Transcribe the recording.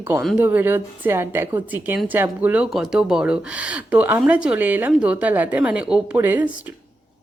গন্ধ বেরোচ্ছে। আর দেখো চিকেন চাপগুলো কত বড়। তো আমরা চলে এলাম দোতলাতে, মানে ওপরে।